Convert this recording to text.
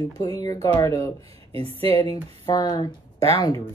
Putting your guard up and setting firm boundaries.